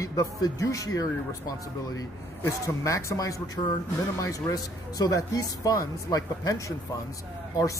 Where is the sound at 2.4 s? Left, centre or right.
Left.